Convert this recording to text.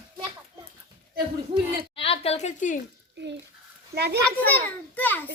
এ ফুল ফুল আর কাল খেলছি।